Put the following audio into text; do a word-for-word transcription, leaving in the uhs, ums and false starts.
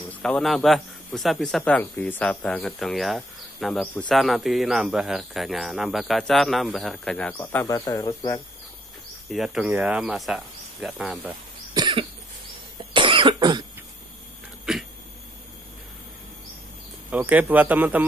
Kalau nambah busa bisa bang, bisa banget dong ya. Nambah busa nanti nambah harganya, nambah kaca nambah harganya. Kok tambah terus bang? Iya dong ya, masa nggak nambah. Oke, buat teman-teman.